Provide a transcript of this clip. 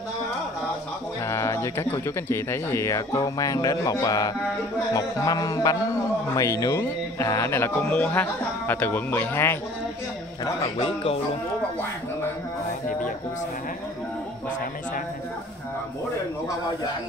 Như các cô chú các anh chị thấy thì cô mang đến một mâm bánh mì nướng. Này là cô mua ha, từ quận 12. Rất là quý cô luôn. Thì bây giờ cô xá mấy xá ha.